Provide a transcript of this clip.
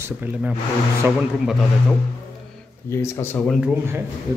उससे पहले मैं आपको सर्वेंट रूम बता देता हूँ। ये इसका सर्वेंट रूम है।